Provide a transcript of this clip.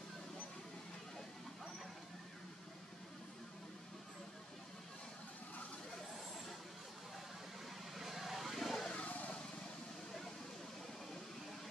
(no speech)